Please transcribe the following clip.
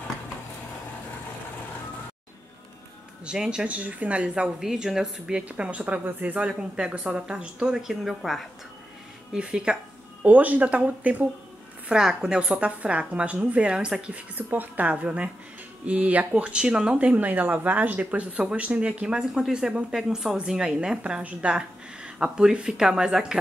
Gente, antes de finalizar o vídeo, né, eu subi aqui pra mostrar pra vocês. Olha como pega o sol da tarde toda aqui no meu quarto. E fica... Hoje ainda tá o tempo fraco, né? O sol tá fraco, mas no verão isso aqui fica insuportável, né? E a cortina não terminou ainda a lavagem, depois eu só vou estender aqui. Mas enquanto isso é bom que pegue um solzinho aí, né? Pra ajudar a purificar mais a casa.